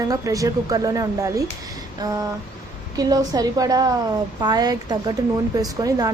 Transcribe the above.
Pressure కుక్కర్లోనే ఉండాలి. Kilo సరిపడా పాయాకి తగ్గట్టు నూనె పోసుకొని.